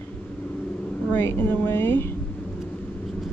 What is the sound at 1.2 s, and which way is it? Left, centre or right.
Speech, left.